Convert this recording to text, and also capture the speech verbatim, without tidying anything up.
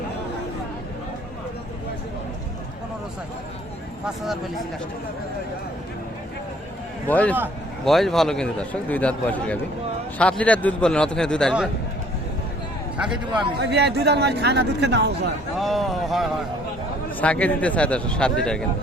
পনেরো চাই, পাঁচ হাজার বলেছি লাস্টে। বয়স বয়স ভালো কিন্তু দর্শক, দুই দাঁত বয়সের গাভি। সাত লিটার দুধ বললেন, অতখানি দুধ আসবে? দুধ খায় না, দুধ খেতে। ও হয় হয়। সাকে দিতে চায় দর্শক সাত লিটার কিন্তু।